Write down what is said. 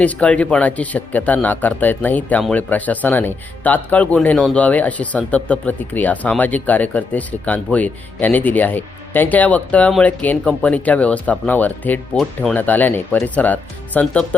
निष्काळजीपणाची शक्यता नाकारता येत नाही. त्यामुळे प्रशासनाने तात्काळ गुन्हे नोंदवावे, अशी संतप्त प्रतिक्रिया सामाजिक कार्यकर्ते श्रीकांत भोईर यांनी दिली आहे. त्यांच्या या वक्तव्यामुळे केन कंपनीच्या व्यवस्थापनावर थेट बोट ठेवण्यात आल्याने परिसरात संतप्त.